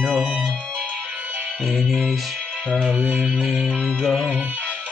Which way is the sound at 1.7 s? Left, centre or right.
Centre.